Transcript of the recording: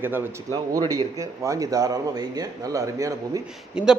இருந்தாலும் வச்சுக்கலாம். ஊரடி இருக்குது, வாங்கி தாராளமாக வைங்க. நல்ல அருமையான பூமி. இந்த.